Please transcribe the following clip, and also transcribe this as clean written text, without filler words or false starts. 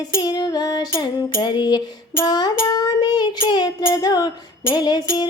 ನೆಲೆಸಿರುವ ಶಂಕರಿಯೇ, ಬಾದಾಮಿ ಕ್ಷೇತ್ರದೊಳ್ ನೆಲೆಸಿರುವ.